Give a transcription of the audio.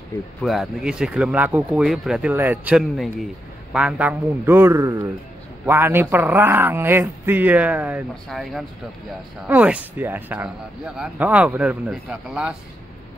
Hebat niki sih gelem mlaku kuwi berarti legend niki. Pantang mundur. Wani perang edian. Persaingan sudah biasa. Wes biasa. Jalan, ya kan? Oh, bener bener. Beda kelas.